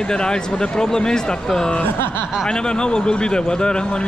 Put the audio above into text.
The rides, but the problem is that I never know what will be the weather when we